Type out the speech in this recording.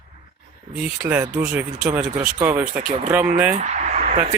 W ich tle duży wilczomlecz groszkowy, już taki ogromny.